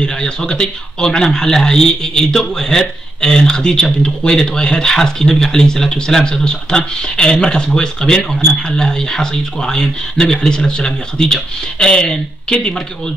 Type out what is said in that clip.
Ayaa soo gatay oo macnaha maxaa lahayay eedo u ahayd Khadiija bintu Khuwaylid oo ahayd xaaskii Nabiga calayhi salaatu wasalaam, saad la socotaan. Markaasna way isqabeen oo macnaha maxaa lahayay xaas ay isku ahaayeen Nabiga calayhi salaatu wasalaam iyo Khadiija. Kadib markii uu.